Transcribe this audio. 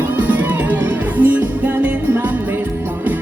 네가 내 맘에서.